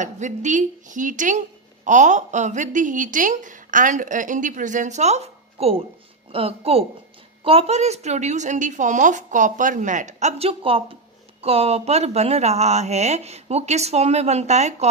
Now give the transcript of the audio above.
With the heating and in the presence of coke. Copper is produced in the form of copper matte. अब जो copper बन रहा है वो किस फॉर्म में बनता है?